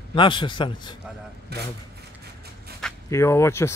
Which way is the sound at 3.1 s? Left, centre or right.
Centre.